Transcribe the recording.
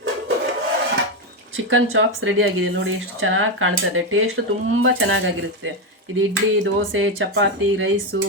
Chicken chops ready ಆಗಿದೆ ನೋಡಿ, ಎಷ್ಟು ಚೆನ್ನಾಗಿ ಕಾಣ್ತಾ ಇದೆ. ಟೇಸ್ಟ್ ತುಂಬ ಚೆನ್ನಾಗಾಗಿರುತ್ತೆ ಇದು. ಇಡ್ಲಿ, ದೋಸೆ, ಚಪಾತಿ, ರೈಸು.